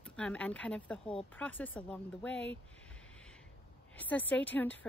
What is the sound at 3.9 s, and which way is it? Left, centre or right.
Speech, centre.